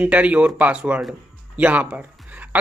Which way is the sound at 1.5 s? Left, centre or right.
Centre.